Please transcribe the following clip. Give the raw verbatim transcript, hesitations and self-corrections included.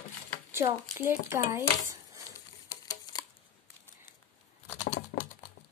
Chocolate guys.